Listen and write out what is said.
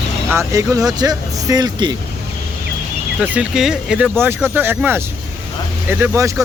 আর এগুলো হচ্ছে সিল্কি। তো সিল্কি এদের বয়স কত? 1 মাস। এদের বয়স কত?